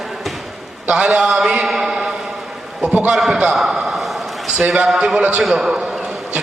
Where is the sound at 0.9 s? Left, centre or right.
Right.